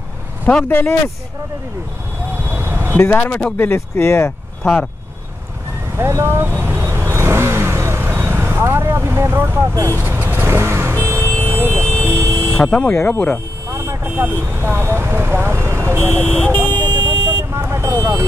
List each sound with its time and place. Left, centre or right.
0.7 s speech: left
2.5 s a sound: right
3.0 s speech: left
5.9 s vehicle: right
11.1 s vehicle: left
11.5 s music: right
12.0 s a sound: right
12.5 s speech: centre
12.9 s speech: left
13.7 s speech: right
16.1 s speech: left
16.4 s speech: right
16.7 s vehicle: right
17.6 s vehicle: right